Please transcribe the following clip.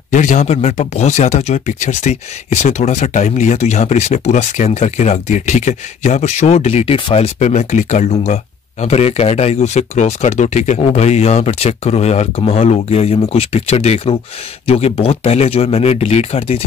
यार यहाँ पर मेरे पास बहुत ज़्यादा जो है पिक्चर्स थी, इसने थोड़ा सा टाइम लिया तो यहाँ पर इसने पूरा स्कैन करके रख दिया, ठीक है। यहाँ पर show deleted files पे मैं क्लिक कर लूँगा। यहाँ पर एक ऐड आएगी, उसे क्रॉस कर दो, ठीक है। ओ भाई यहाँ पर चेक करो यार, कमाल हो गया। ये मैं कुछ पिक्चर देख रहा हूँ जो कि बहुत पहले जो है मैंने डिलीट कर दी थी।